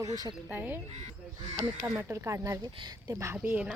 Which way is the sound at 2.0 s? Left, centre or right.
Right.